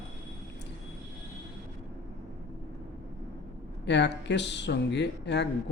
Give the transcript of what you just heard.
একের সঙ্গে এক।